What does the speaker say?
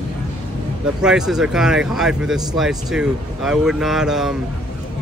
The prices are kind of high for this slice too. I would not.